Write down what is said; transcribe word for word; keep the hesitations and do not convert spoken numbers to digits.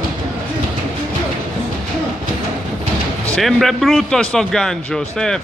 Sembra brutto sto gancio, Stefano.